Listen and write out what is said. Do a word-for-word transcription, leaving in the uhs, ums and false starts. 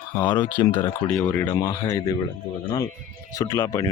ஆரோக்கியம் தரக்கூடிய ஒரு இடமாக இது விளங்குவதனால் சுற்றுலா பயணிகள்.